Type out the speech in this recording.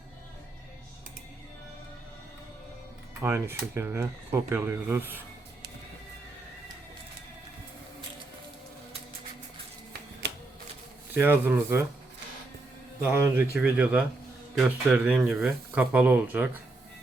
Aynı şekilde kopyalıyoruz. Cihazımızı daha önceki videoda gösterdiğim gibi kapalı olacak.